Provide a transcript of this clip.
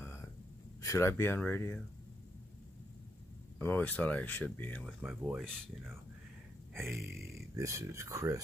Should I be on radio? I've always thought I should be in with my voice, you know. Hey, this is Chris.